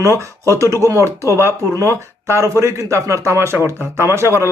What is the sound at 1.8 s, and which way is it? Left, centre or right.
A man's voice, right.